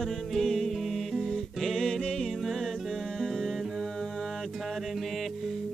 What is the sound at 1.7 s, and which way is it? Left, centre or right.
Music, centre.